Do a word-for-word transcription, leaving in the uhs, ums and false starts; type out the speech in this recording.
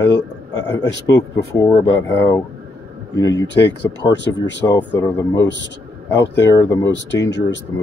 I, I, I spoke before about how, you know, you take the parts of yourself that are the most out there, the most dangerous, the most